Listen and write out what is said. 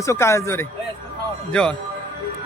શું કાં જોરે જો.